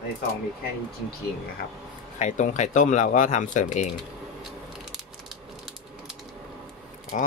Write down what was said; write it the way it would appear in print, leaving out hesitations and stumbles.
ในซองมีแค่นี้จริงๆนะครับ ไข่ต้มเราก็ทำเสริมเอง อ๋อ